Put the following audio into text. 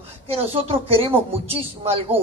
Que nosotros queremos muchísimo algunos.